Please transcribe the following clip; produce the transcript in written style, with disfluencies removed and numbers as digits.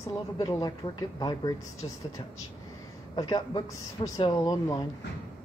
It's a little bit electric, it vibrates just a touch. I've got books for sale online.